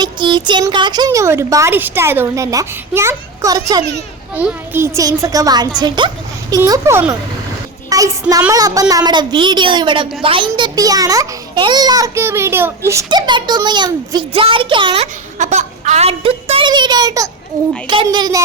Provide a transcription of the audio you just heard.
Key chain collection എനിക്ക് ഒരുപാട് ഇഷ്ടമായതുകൊണ്ട് തന്നെ ഞാൻ കുറച്ചധികം കീ ചെയിൻസ് ഒക്കെ വാങ്ങിച്ചിട്ട് ഇങ്ങ് പോന്നു. ഗൈസ്, നമ്മളപ്പം നമ്മുടെ വീഡിയോ ഇവിടെ വൈൻഡപ്പ് ചെയ്യാണ്. എല്ലാവർക്കും വീഡിയോ ഇഷ്ടപ്പെട്ടു എന്ന് ഞാൻ വിചാരിക്കുകയാണ്. അപ്പൊ അടുത്തൊരു വീഡിയോ ആയിട്ട് ഉടൻ വരുന്ന.